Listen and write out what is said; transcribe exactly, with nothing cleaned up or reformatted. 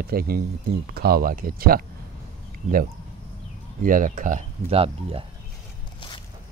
चाहिए इतनी खावा के। अच्छा लो, यह रखा है, दाब दिया।